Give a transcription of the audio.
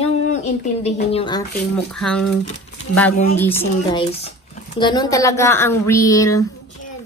Yung intindihin yung aking mukhang bagong gising, guys. Ganun talaga ang real.